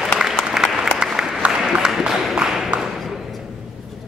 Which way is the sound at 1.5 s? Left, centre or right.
Centre.